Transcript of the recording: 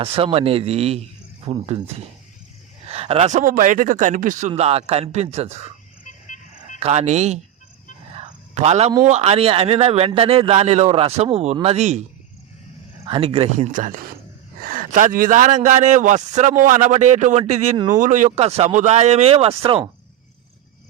రసం అనేది ఉంటుంది. రసము బయటకు కనిపిస్తుందా? కనిపించదు. కానీ ఫలము అని అనిన వెంటనే దానిలో రసము ఉన్నది అని గ్రహించాలి. తద్విధానంగానే వస్త్రము అనబడేటువంటిది నూలు యొక్క సముదాయమే వస్త్రం.